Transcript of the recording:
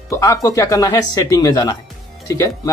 तो आपको क्या करना है, सेटिंग में जाना है, ठीक है। मैं